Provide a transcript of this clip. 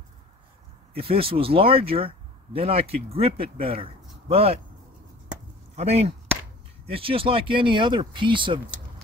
If this was larger, then I could grip it better. But, I mean, it's just like any other piece of